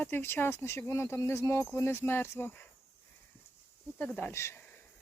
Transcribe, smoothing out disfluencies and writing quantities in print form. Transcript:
Вчасно, щоб воно там не змокло, не змерзло. І так далі.